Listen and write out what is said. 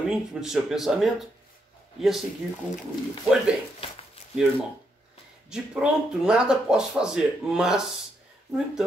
O íntimo de seu pensamento e a seguir concluiu. Pois bem, meu irmão, de pronto nada posso fazer, mas, no entanto,